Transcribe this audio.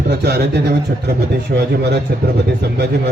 महाराष्ट्राचे आराध्य दैवत छत्रपती शिवाजी महाराज, छत्रपती संभाजी महाराज.